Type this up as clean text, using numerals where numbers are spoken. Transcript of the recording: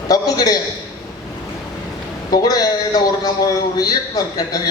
தப்பு கிடையாது. இப்போ கூட என்ன ஒரு நம்ம ஒரு இயக்குனர் கேட்டார்.